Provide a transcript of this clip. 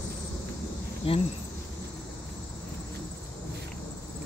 Yan.